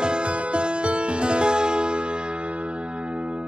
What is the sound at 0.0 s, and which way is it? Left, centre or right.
Music, right.